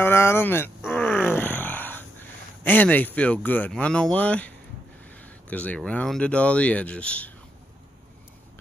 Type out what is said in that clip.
Out on them and they feel good. Wanna know why? Because they rounded all the edges.